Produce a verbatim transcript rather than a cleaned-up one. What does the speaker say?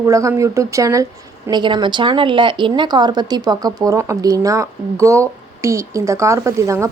உலகம் YouTube channel. இன்றைக்கி நம்ம சேனலில் என்ன கார் பற்றி பார்க்க போகிறோம் அப்படின்னா, கோ டி இந்த கார் பற்றி தாங்க.